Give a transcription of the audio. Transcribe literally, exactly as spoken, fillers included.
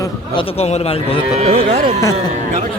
অত কম হলে মানুষ বোঝে তো।